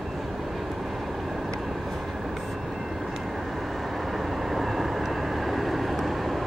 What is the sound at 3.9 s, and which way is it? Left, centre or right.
Vehicle, centre.